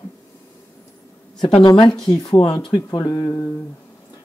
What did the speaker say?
C'est pas normal qu'il faut un truc pour le.